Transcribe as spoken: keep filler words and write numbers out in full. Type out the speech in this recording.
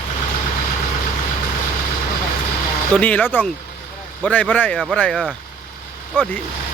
ตัวนี้เราต้อง บ่ได้บ่ได้เออบ่ได้เออ โอ้ดี